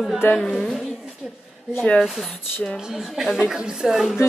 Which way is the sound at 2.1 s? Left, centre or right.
Centre.